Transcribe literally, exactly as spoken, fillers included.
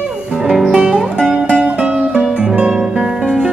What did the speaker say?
(no speech)